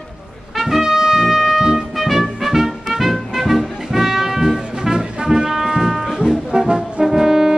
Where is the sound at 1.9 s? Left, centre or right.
Centre.